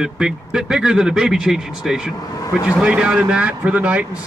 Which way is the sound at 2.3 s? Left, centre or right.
Left.